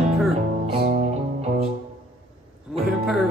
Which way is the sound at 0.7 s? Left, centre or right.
Right.